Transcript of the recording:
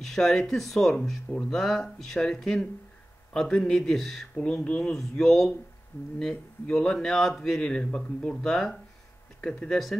İşareti sormuş burada. İşaretin adı nedir? Bulunduğunuz yola ne ad verilir? Bakın burada dikkat ederseniz.